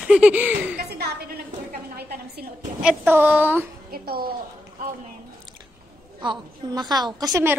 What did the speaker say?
Kasi dati nung nag-tour kami, nakita namin sinuot yun. Ito. Ito, oh man. Oh, Macau. Kasi meron.